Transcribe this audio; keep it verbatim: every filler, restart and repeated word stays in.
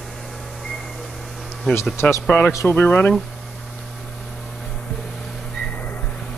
Here's the test products we'll be running.